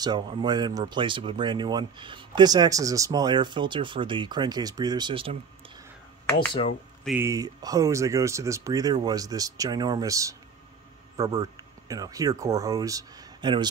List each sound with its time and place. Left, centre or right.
0.0 s speech: centre
7.1 s speech: centre